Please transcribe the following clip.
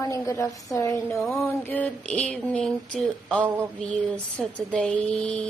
Morning, good afternoon, good evening to all of you. So today,